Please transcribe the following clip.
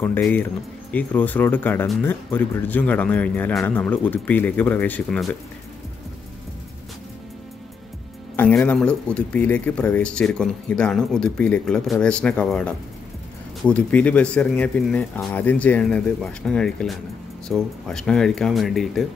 കൊണ്ടേയിരുന്നു. ഈ cross road കടന്ന് ഒരു ബ്രിഡ്ജും കടന്നു കഴിഞ്ഞാലാണ് നമ്മൾ ഉദുപ്പിയിലേക്ക് പ്രവേശിക്കുന്നത്. അങ്ങനെ നമ്മൾ ഉദുപ്പിയിലേക്ക് പ്രവേശിച്ചിരിക്കുന്നു. ഇതാണ് ഉദുപ്പിയിലേക്കുള്ള പ്രവേശന കവാടം. ഉദുപ്പിയിൽ ബസ് ഇറങ്ങിയാൽ പിന്നെ ആദ്യം ചെയ്യേണ്ടത് ഭക്ഷണം കഴിക്കലാണ്. സോ ഭക്ഷണം കഴിക്കാൻ വേണ്ടിയിട്ട്